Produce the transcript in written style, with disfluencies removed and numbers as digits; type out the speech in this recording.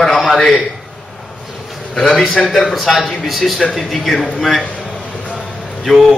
हमारे रविशंकर प्रसाद जी विशिष्ट अतिथि के रूप में जो।